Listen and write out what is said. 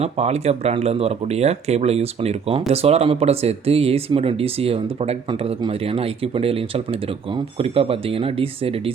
Polycab பிராண்ட்லேருந்து வரக்கூடிய கேபிளை use பண்ணியிருக்கோம். இந்த சோலார் அமைப்போட சேர்த்து ஏசி மற்றும் டிசியை வந்து ப்ரொடெக்ட் பண்ணுறதுக்கு மாதிரியான எக்யூப்மெண்ட் இன்ஸ்டால் பண்ணியிருக்கோம். குறிப்பாக பார்த்தீங்கன்னா DC side DC.